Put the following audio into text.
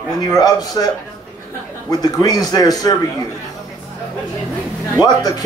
When you are upset with the greens they are serving you. What the